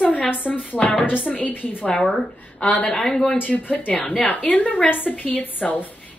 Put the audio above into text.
Also have some flour, just some AP flour, that I'm going to put down. Now, in the recipe itself,